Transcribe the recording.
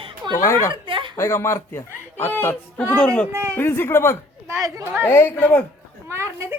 तो आहे का, आहे का मारत्या आत्ताच. तू कुठं धरलं? प्रिन्स, इकडे बघ. ए, इकडे बघ. मारणे.